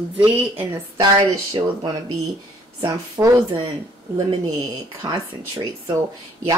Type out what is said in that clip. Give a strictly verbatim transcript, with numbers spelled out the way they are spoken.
Today, and the star of this show is gonna be some frozen lemonade concentrate. So y'all.